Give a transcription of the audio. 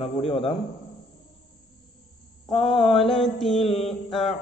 കൂടി ഓതാം. ഖാലത്തിൽ.